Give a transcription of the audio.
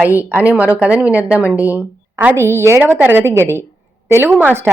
అనే మరో కథని వినేద్దామండి. అది 7వ తరగతి గది. తెలుగు మాస్టర్.